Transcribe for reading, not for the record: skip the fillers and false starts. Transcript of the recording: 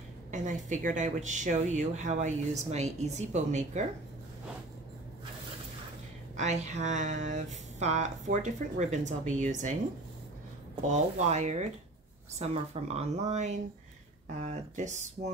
And I figured I would show you how I use my EZ Bowmaker. I have four different ribbons I'll be using, all wired. Some are from online. This one.